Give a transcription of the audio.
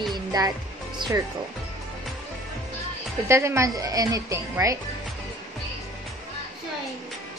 In that circle. It doesn't match anything, right? Sorry.